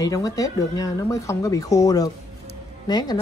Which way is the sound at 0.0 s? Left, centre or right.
Centre.